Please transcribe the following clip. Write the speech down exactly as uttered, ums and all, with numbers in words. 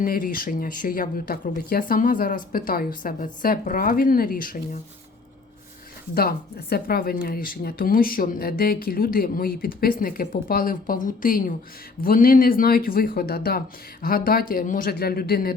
Рішення, що я буду так робити. Я сама зараз питаю в себе, це правильне рішення? Да, це правильне рішення, тому що деякі люди, мої підписники, попали в павутиню. Вони не знають виходу. Да. Гадать, може, для людини.